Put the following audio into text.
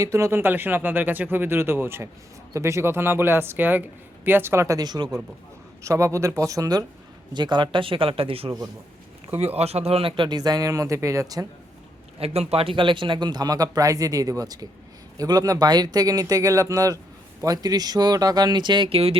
নিত্য নতুন কালেকশন আপনাদের কাছে খুবই দ্রুত পৌঁছায়। তো বেশি কথা না বলে আজকে পেঁয়াজ কালারটা দিয়ে শুরু করব। সব আপুদের পছন্দের যে কালারটা, সে কালারটা দিয়ে শুরু করব। খুবই অসাধারণ একটা ডিজাইনের মধ্যে পেয়ে যাচ্ছেন, একদম পার্টি কালেকশন, একদম ধামাকা প্রাইজে দিয়ে দেবো আজকে। এগুলো আপনার বাইরে থেকে নিতে গেলে আপনার 3500 টাকার নিচে কেউই।